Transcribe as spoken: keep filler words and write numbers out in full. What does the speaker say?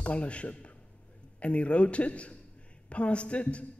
Scholarship. And he wrote it, passed it.